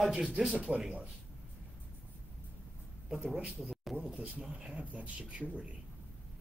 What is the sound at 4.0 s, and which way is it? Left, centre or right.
Speech, right.